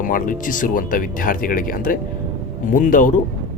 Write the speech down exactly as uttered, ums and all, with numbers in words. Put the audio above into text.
ಮಾಡಲು ಇಚ್ಛಿಸಿರುವಂಥ ವಿದ್ಯಾರ್ಥಿಗಳಿಗೆ, ಅಂದರೆ ಮುಂದವರು.